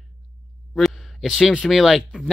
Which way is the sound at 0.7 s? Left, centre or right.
Centre.